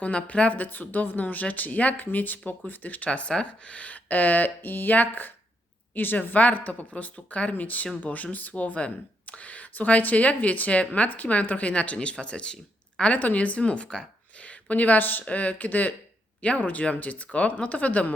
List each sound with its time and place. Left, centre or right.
0.0 s speech: left
3.1 s speech: left
13.1 s speech: left